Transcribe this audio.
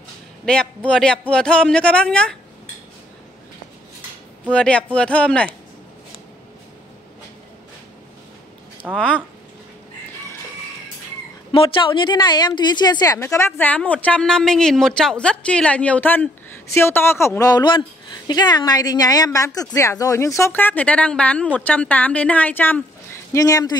Đẹp, vừa đẹp vừa thơm nhá các bác nhá. Vừa đẹp vừa thơm này. Đó. Một chậu như thế này em Thúy chia sẻ với các bác giá 150.000 một chậu, rất chi là nhiều thân, siêu to khổng lồ luôn. Những cái hàng này thì nhà em bán cực rẻ rồi, nhưng shop khác người ta đang bán 180 đến 200. Nhưng em Thúy